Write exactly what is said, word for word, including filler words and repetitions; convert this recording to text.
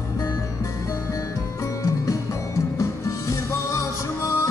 Bir başıma.